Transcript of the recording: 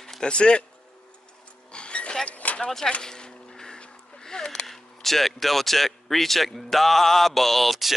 That's it. Check, double check. Check, double check, recheck, double check.